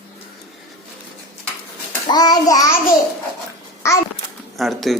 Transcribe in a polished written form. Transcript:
அடுத்து.